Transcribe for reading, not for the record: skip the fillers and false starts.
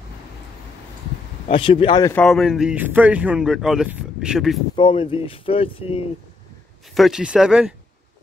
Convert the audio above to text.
I should be either forming the 1300 or should be forming the 1337.